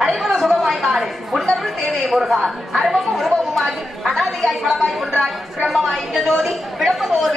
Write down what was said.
அனைவரும் சுகமாய் வாழ உன்னருள் தேவை முருகா. அருவமும் உருவமுமாகி அனாதையாய் பலமாய் ஒன்றாய் பிரம்மமாய் இந்த ஜோதி விளப்பதோர்.